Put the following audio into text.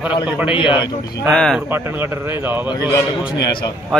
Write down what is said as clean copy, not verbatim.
फर्क तो पड़ा ही है। थोड़ी सी। और पाटन का डर रह जाओ। बाकी ज्यादा कुछ नहीं है ऐसा।